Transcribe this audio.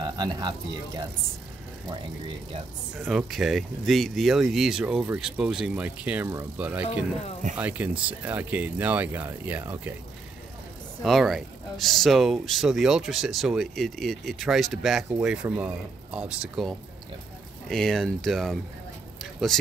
Unhappy it gets, more angry it gets. Okay. The LEDs are overexposing my camera, but I can, okay, now I got it. Yeah, okay. All right. So the UltraSense, so it tries to back away from a obstacle. Yep. And let's see.